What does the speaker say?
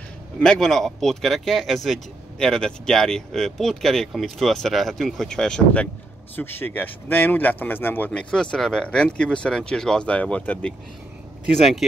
Megvan a pótkereke, ez egy eredeti gyári pótkerék, amit felszerelhetünk, hogyha esetleg szükséges. De én úgy láttam, ez nem volt még felszerelve, rendkívül szerencsés gazdája volt eddig. 12.